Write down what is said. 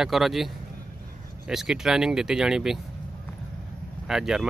کرو جی، اس کی ٹریننگ دتی جانی پئی۔ اے جرمن۔